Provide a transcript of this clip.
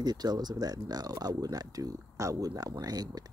Get jealous of that. No, I would not do. I would not want to hang with